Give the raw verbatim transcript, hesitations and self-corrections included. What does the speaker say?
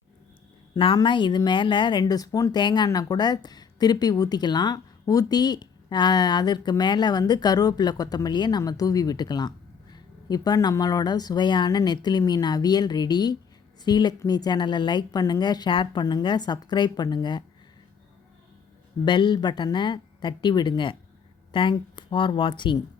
நாம் இது மேலே ரெண்டு ஸ்பூன் தேங்காய் எண்ணெய் கூட திருப்பி ஊற்றிக்கலாம். ஊற்றி அதற்கு மேலே வந்து கருவேப்பிலை கொத்தமல்லியை நம்ம தூவி விட்டுக்கலாம். இப்போ நம்மளோட சுவையான நெத்திலி மீன் அவியல் ரெடி. ஸ்ரீலக்ஷ்மி சேனலை லைக் பண்ணுங்கள், ஷேர் பண்ணுங்கள், சப்ஸ்கிரைப் பண்ணுங்கள், பெல் பட்டனை தட்டி விடுங்க. Thanks for வாட்சிங்.